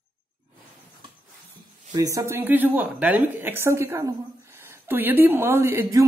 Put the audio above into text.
Pressure तो increase हुआ, dynamic action के कारण हुआ। तो यदि मान लीजिए एज्यूम।